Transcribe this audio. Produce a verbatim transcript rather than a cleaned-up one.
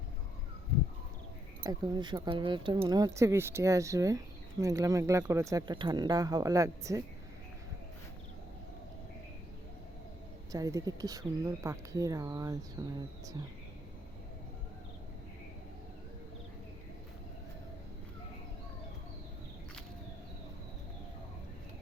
এখন সকালবেলাটা মনে হচ্ছে বৃষ্টি আসবে, মেঘলা মেঘলা করেছে, একটা ঠান্ডা হাওয়া লাগছে। চারিদিকে কি সুন্দর পাখির আওয়াজ শোনা যাচ্ছে।